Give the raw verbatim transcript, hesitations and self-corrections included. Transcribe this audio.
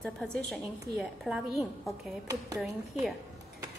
The position in here, plug in, okay, put in here.